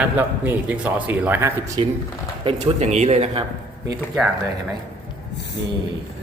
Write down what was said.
แล้วนี่ดินสอ 450 ชิ้น เป็นชุดอย่างนี้เลยนะครับ มีทุกอย่างเลยเห็นไหม นี่